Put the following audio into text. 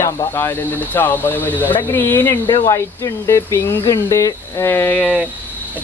തായ്ലൻഡിന്റെ ചാമ്പ. ഇവിടെ ഗ്രീൻ ഉണ്ട്, വൈറ്റ് ഉണ്ട്, പിങ്ക് ഉണ്ട്.